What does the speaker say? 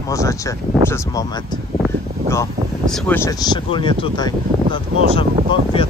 Możecie przez moment go słyszeć, szczególnie tutaj nad morzem.